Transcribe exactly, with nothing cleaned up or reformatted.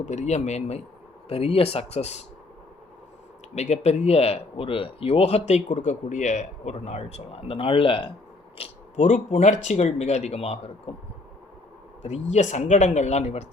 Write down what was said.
பெரிய மேன்மை, பெரிய சக்ஸஸ், மிகப்பெரிய ஒரு யோகத்தை கொடுக்கக்கூடிய ஒரு நாள் சொல்லலாம். இந்த நாளில் பொறுப்புணர்ச்சிகள் மிக அதிகமாக இருக்கும். பெரிய சங்கடங்கள்லாம் நிவர்த்தி.